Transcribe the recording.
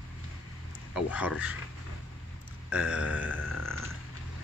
أو حر.